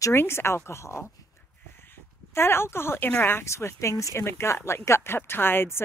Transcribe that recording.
drinks alcohol, that alcohol interacts with things in the gut, like gut peptides.